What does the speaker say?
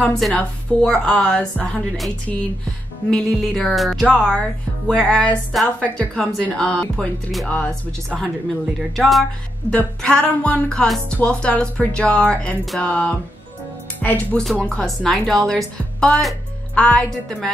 Comes in a 4 oz, 118 milliliter jar, whereas Style Factor comes in a 3.3 oz, which is 100 milliliter jar. The pattern one costs $12 per jar and the Edgebooster one costs $9, but I did the math.